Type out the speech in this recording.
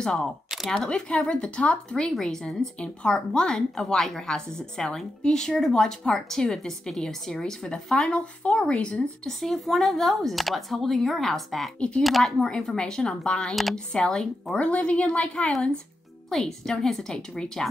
All. Now that we've covered the top 3 reasons in part 1 of why your house isn't selling, be sure to watch part 2 of this video series for the final 4 reasons to see if one of those is what's holding your house back. If you'd like more information on buying, selling, or living in Lake Highlands, please don't hesitate to reach out.